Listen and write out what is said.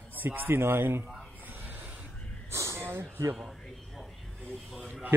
69. Hier